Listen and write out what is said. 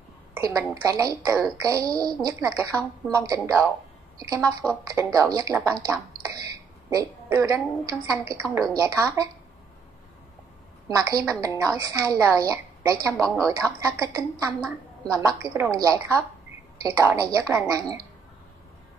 Thì mình phải lấy từ cái nhất là cái pháp môn tịnh độ. Cái pháp môn tịnh độ rất là quan trọng để đưa đến chúng sanh cái con đường giải thoát đó. Mà khi mà mình nói sai lời á, để cho mọi người thoát ra cái tín tâm á, mà mất cái con đường giải thoát thì tội này rất là nặng.